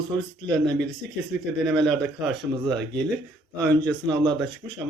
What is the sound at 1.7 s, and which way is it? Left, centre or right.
Speech, centre.